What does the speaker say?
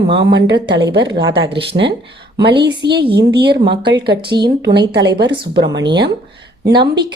மாமன்ற தலைவர் ராதாகிருஷ்ணன், மலேசிய இந்தியர் மக்கள் கட்சியின் துணைத் தலைவர் சுப்பிரமணியம், நம்பிக்கை.